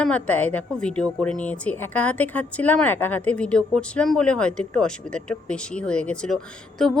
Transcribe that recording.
আর তাই দেখো ভিডিও করে নিয়েছি। একা হাতে খাচ্ছিলাম আর একা হাতে ভিডিও করছিলাম বলে হয়তো একটু অসুবিধাটা বেশি হয়ে গেছিলো, তবু।